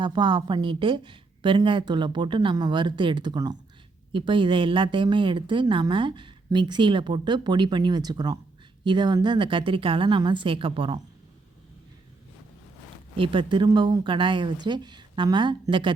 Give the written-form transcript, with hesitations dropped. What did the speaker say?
அப்போ ஆஃப் பண்ணிவிட்டு பெருங்காயத்தூளை போட்டு நம்ம வறுத்து எடுத்துக்கணும். இப்போ இதை எல்லாத்தையுமே எடுத்து நாம் மிக்சியில் போட்டு பொடி பண்ணி வச்சுக்கிறோம். இதை வந்து அந்த கத்திரிக்காயில் நம்ம சேர்க்க போகிறோம். இப்போ திரும்பவும் கடாயை வச்சு நம்ம இந்த